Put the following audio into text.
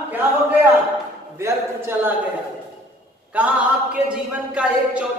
क्या हो गया? व्यर्थ चला गया। कहा आपके जीवन का एक चौथाई।